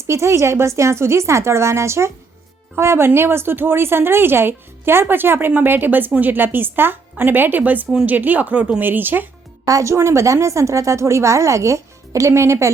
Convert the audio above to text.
થઈ જાય બસ ત્યાં સુધી સાંતળવાના છે. હવે આ બંને વસ્તુ થોડી સંતળાઈ જાય ત્યાર પછી આપણે એમાં 2 ટેબલ સ્પૂન જેટલા પિસ્તા અને 2 ટેબલ સ્પૂન જેટલી અખરોટ ઉમેરી છે. કાજુ અને બદામને સંતળાતા થોડી વાર લાગે એટલે મેં એને પહેલાં.